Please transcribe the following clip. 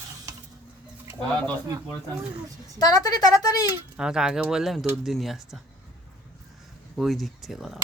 10 minute পরে চান। তাড়াতাড়ি তাড়াতাড়ি। আমাকে আগে বললে আমি দৌড় দিয়ে নিয়ে আসতাম। ওই দিক থেকে কলা।